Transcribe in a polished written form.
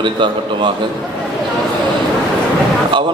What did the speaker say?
உரித்தாகட்டுமாக. அவன்.